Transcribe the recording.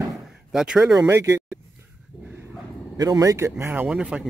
That trailer will make it. It'll make it. Man, I wonder if I can.